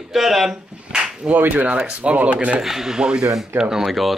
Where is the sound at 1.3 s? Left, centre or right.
Right.